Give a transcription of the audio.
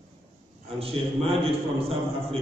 And Sheikh Majid from South Africa.